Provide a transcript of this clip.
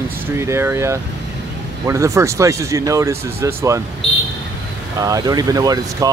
Street area. One of the first places you notice is this one. I don't even know what it's called.